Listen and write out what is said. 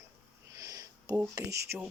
Поки що.